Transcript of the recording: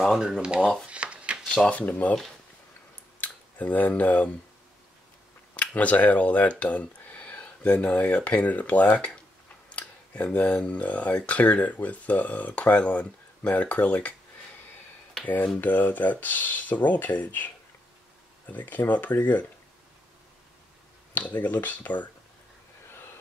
Rounded them off, softened them up, and then once I had all that done, then I painted it black, and then I cleared it with Krylon matte acrylic, and that's the roll cage. I think it came out pretty good. I think it looks the part.